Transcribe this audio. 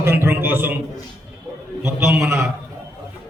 స్వాతంత్రం కోసం మొత్తం మన.